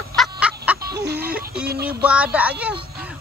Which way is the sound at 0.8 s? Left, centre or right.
Right.